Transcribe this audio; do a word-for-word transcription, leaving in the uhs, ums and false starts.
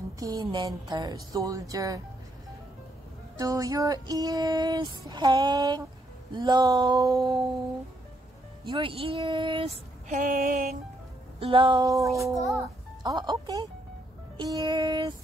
Continental soldier. Do your ears hang low? Your ears hang low. Oh, okay. Ears.